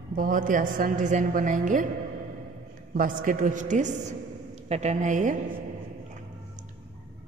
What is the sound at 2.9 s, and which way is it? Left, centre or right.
A woman's voice, right.